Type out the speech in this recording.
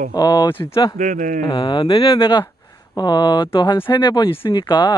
진짜? 네네. 아, 내년에 내가 또 한 세네 번 있으니까.